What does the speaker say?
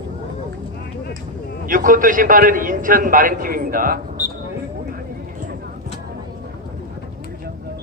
6코트 심판은 인천 마린팀입니다.